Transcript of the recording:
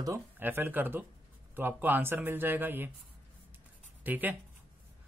दो, FL कर दो, तो आपको आंसर मिल जाएगा ये, ठीक है।